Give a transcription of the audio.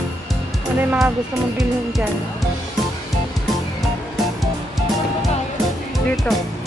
Ano yung mga gusto mong bilhin dyan? Dito.